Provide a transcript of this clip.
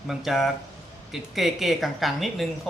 มันจะเก้เก้กังๆนิดนึงเพราะ